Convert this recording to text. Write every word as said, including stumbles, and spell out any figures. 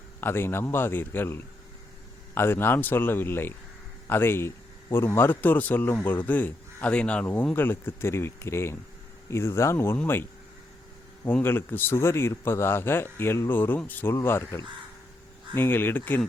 அதை நம்பாதீர்கள். அது நான் சொல்லவில்லை, அதை ஒரு மருத்துவர் சொல்லும் பொழுது அதை நான் உங்களுக்கு தெரிவிக்கிறேன். இதுதான் உண்மை. உங்களுக்கு சுகர் இருப்பதாக எல்லோரும் சொல்வார்கள். நீங்கள் எடுக்கின்ற.